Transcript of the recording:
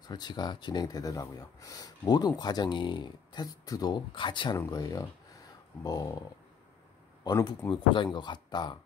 설치가 진행되더라고요. 모든 과정이 테스트도 같이 하는 거예요. 뭐 어느 부분이 고장인 것 같다.